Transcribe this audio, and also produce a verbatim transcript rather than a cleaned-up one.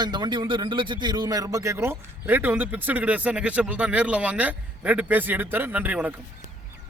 இந்த வண்டி வந்து ரெண்டு லட்சத்தி இருபதாயிரம் ரூபாய் கேட்குறோம். ரேட்டு வந்து பிக்சடு கிடையாது சார், நெகோஷியபிள் தான். நேரில் வாங்க, ரேட்டு பேசி எடுத்துறேன். நன்றி, வணக்கம்.